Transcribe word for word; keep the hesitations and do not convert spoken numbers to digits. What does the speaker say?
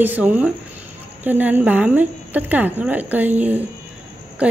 Sống cho nên ăn bám ấy, tất cả các loại cây như.